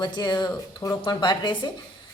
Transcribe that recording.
વચ્ચે થોડોક પણ પાર્ટ રહેશે.